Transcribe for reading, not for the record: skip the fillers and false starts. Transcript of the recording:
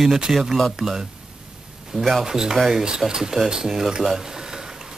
Community of Ludlow. Ralph was a very respected person in Ludlow.